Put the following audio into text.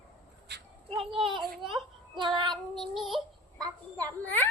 জামা নিমি বাকি জামা।